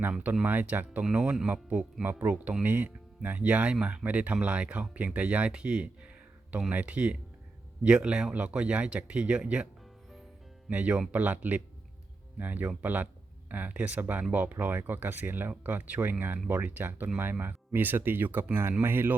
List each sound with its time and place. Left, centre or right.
0.4 s speech: right
10.7 s speech: right